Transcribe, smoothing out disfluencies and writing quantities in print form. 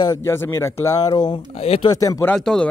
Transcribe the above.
Ya se mira claro. Esto es temporal todo, ¿verdad?